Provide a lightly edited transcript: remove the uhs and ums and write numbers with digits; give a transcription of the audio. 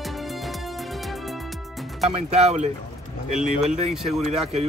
Lamentable el nivel de inseguridad que vive.